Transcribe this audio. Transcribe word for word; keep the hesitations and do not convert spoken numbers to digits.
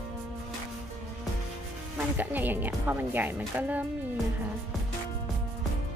มันก็เนี่ยอย่างเงี้ยพอมันใหญ่มันก็เริ่มมีนะคะ